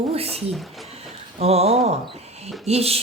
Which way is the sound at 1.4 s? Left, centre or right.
Right.